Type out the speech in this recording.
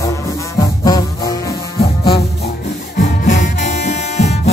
(no speech)